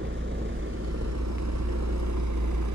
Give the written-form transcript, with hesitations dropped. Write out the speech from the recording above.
(no speech)